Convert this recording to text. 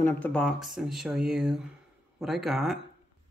Open up the box and show you what I got.